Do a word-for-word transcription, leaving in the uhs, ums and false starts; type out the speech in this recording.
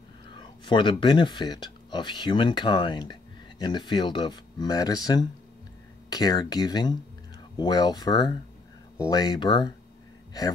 For the benefit of humankind in the field of medicine, caregiving, welfare, labor,